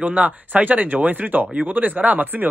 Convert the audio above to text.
ろんな再チャレンジを応援するということですから、まあ、罪を